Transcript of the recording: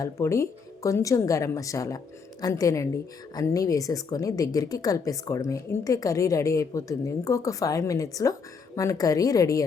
పొడి, కొంచెం గరం మసాలా, అంతేనండి. అన్నీ వేసేసుకొని దగ్గరికి కలిపేసుకోవడమే. ఇంతే, కర్రీ రెడీ అయిపోతుంది. ఇంకొక 5 మినిట్స్లో మన కర్రీ రెడీ.